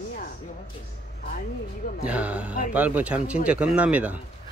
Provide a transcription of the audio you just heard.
야, 발부 참 진짜 겁납니다.